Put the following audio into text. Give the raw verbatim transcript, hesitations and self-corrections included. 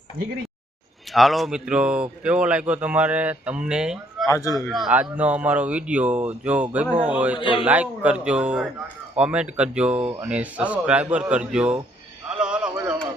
હાલો મિત્રો, કેવો લાગ્યો તમારે તમને આજનો વીડિયો? આજનો અમારો વિડીયો? જો ગમ્યો હોય તો લાઈક કરજો, કોમેન્ટ કરજો અને સબસ્ક્રાઈબર કરજો.